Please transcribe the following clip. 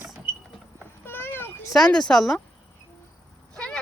Sen de salla.